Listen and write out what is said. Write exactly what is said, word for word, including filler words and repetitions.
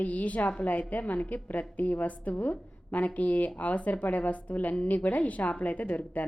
ఈ షాపులో అయితే మనకి ప్రతి వస్తువు, మనకి అవసరపడే వస్తువులన్నీ కూడా ఈ షాపులో అయితే దొరుకుతాయి.